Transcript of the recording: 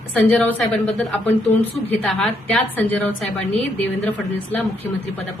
संजय राऊत साहेबांबद्दल आपण तोंडसुख घेत आहात, त्याच संजय राऊत साहेबांनी देवेंद्र फडणवीसला मुख्यमंत्री पदापासून.